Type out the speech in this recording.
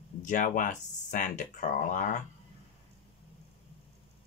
Jawa Sandcrawler.